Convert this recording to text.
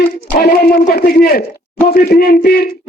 অবলম্বন করতে গিয়ে যদি বিএনপির।